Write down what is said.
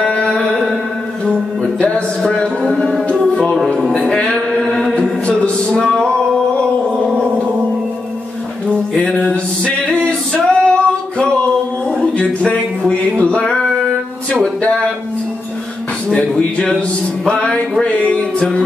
We're desperate for an end to the snow. In a city so cold, you'd think we'd learn to adapt. Instead, we just migrate to.